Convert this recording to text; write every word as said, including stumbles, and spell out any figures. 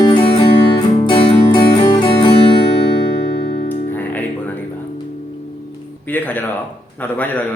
အဲအဲ့ဒီပုံစံလေးပါ။ပြီးတဲ့ခါကျတော့နောက်တစ်ပိုင်းကျတော့